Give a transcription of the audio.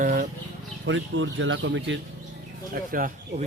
ফরিদপুর জেলা কমিটির একটা।